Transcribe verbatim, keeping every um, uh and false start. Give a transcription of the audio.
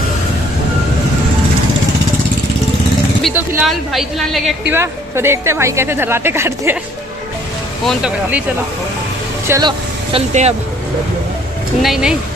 अभी तो फिलहाल भाई चलाने लगे एक्टिवा, तो देखते हैं भाई कैसे धर्राटे काटते हैं। फोन तो कर ली, चलो चलो चलते हैं अब। नहीं नहीं।